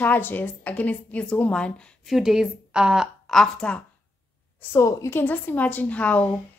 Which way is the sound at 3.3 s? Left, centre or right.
Centre.